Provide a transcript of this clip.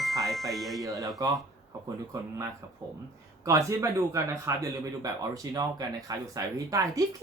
ไปเยอะๆ แล้วก็ขอบคุณทุกคนมากๆครับผม ก่อนที่มาดูกันนะครับ อย่าลืมไปดูแบบ original กันนะครับอยู่สายที่ใต้